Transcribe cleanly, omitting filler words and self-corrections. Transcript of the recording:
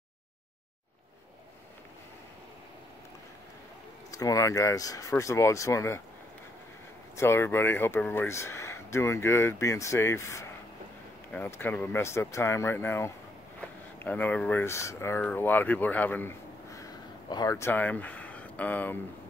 What's going on, guys? First of all, I just wanted to tell everybody, hope everybody's doing good, being safe. It's kind of a messed up time right now. I know a lot of people are having a hard time.